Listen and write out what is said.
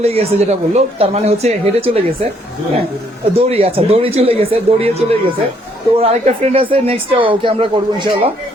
গেছে যেটা বললো, তার মানে হচ্ছে হেঁটে চলে গেছে। হ্যাঁ, দড়ি, আচ্ছা দড়ি চলে গেছে, দড়িয়ে চলে গেছে। তো ওর আরেকটা ফ্রেন্ড আছে, নেক্সট ওকে আমরা করবো ইনশাআল্লাহ।